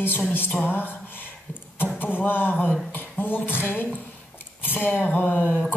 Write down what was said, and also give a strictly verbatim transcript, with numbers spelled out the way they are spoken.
Son histoire pour pouvoir montrer, faire.